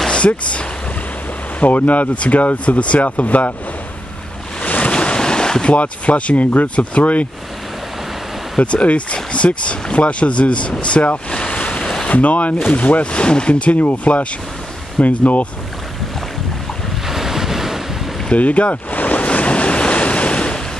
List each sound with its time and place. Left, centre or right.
1.6 s speech: left
4.6 s waves: left
4.9 s ocean: left
5.8 s speech: left
8.5 s speech: left
11.2 s waves: left
12.1 s speech: left
17.1 s waves: centre
18.3 s speech: left
19.2 s waves: left